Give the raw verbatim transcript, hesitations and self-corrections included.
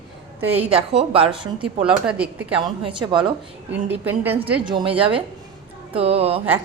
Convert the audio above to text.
তো এই দেখো বাসন্তী পোলাওটা দেখতে কেমন হয়েছে বলো। ইন্ডিপেন্ডেন্স ডে জমে যাবে। তো এক।